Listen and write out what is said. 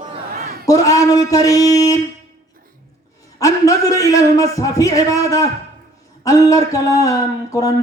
কোরআনুল কারীম। আন-নজর ইলাল মাসহাফি ইবাদাহ, আল্লাহর কালাম কোরআন।